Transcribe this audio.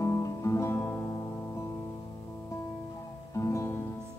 (no speech)